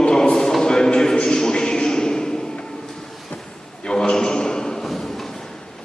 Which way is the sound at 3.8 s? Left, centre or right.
Centre.